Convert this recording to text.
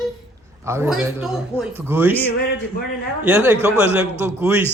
આવી જાય તો ઘુઈસ. એને ખબર છે કે તું ઘુઈસ.